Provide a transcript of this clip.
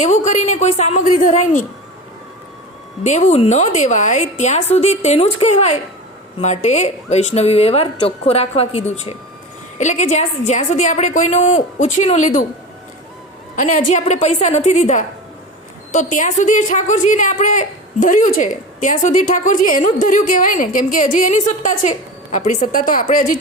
દેવું કરીને કોઈ સામગ્રી ધરાય નહીં. દેવું ન દેવાય ત્યાં સુધી તેનું જ કહેવાય. માટે વૈષ્ણવી વ્યવહાર ચોખ્ખો રાખવા કીધું છે. એટલે કે જ્યાં જ્યાં સુધી આપણે કોઈનું ઉછીનું લીધું અને હજી આપણે પૈસા નથી દીધા, તો ત્યાં સુધી ઠાકોરજીને આપણે ધર્યું છે, ત્યાં સુધી ઠાકોરજી એનું જ ધર્યું કહેવાય ને, કેમ કે હજી એની સત્તા છે. આપણી સત્તા તો આપણે હજી.